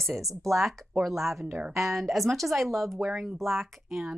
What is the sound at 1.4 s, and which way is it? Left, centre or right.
Speech, right.